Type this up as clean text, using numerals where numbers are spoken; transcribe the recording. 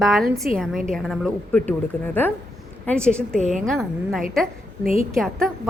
Balance ചെയ്യാൻ വേണ്ടിയാണ് നമ്മൾ ഉപ്പിട്ട് കൊടുക്കുന്നത്. അതിനുശേഷം തേങ്ങ നന്നായിട്ട് നെയ്ക്കകത്ത്.